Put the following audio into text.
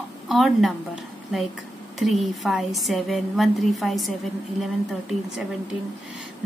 Odd number like 3, 5, 7, 1, 3, 5, 7, 11, 13, 17,